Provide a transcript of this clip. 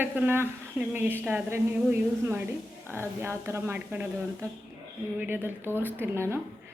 ಪ್ಯಾಕನ್ನ ನಿಮಗೆ ಇಷ್ಟ ಆದರೆ ನೀವು ಯೂಸ್ ಮಾಡಿ. ಅದು ಯಾವ ಥರ ಮಾಡ್ಕೊಳೋದು ಅಂತ ಈ ವಿಡಿಯೋದಲ್ಲಿ ತೋರಿಸ್ತೀನಿ ನಾನು.